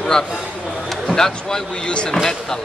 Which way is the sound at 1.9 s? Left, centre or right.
Left.